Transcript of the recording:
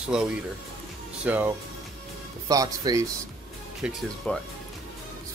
Slow eater. So the Foxface kicks his butt.